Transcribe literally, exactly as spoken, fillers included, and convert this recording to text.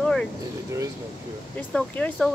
There is no cure. There's no cure. So.